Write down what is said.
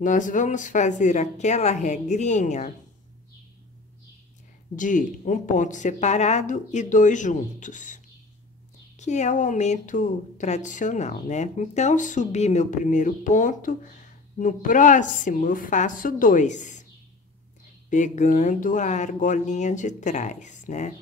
Nós vamos fazer aquela regrinha de um ponto separado e dois juntos, que é o aumento tradicional, né? Então, subi meu primeiro ponto, no próximo eu faço dois, pegando a argolinha de trás, né?